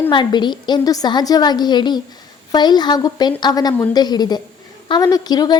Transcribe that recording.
ಮಾಡಿಬಿಡಿ ಎಂದು ಸಹಜವಾಗಿ ಹೇಳಿ ಫೈಲ್ ಹಾಗೂ ಪೆನ್ ಅವನ ಮುಂದೆ ಹಿಡಿದೆ. ಅವನು.